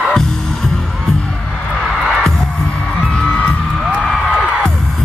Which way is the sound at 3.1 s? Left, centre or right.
Centre.